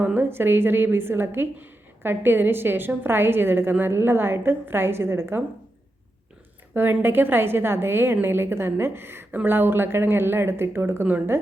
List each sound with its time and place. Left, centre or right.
0.0 s a sound: right
0.3 s a woman's voice: right
7.0 s a woman's voice: right
11.0 s a woman's voice: right